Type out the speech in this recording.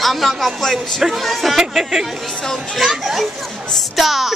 I'm not gonna play with you. So stop.